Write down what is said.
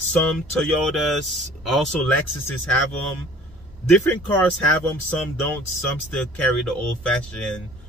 Some Toyotas, also Lexuses have them. Different cars have them, some don't. Some still carry the old-fashioned